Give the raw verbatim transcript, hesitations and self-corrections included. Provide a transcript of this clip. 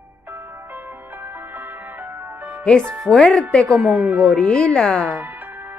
Es fuerte como un gorila.